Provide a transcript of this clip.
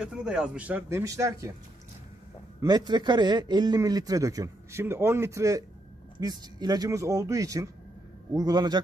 Fiyatını da yazmışlar. Demişler ki metrekareye 50 mililitre dökün. Şimdi 10 litre biz ilacımız olduğu için uygulanacak.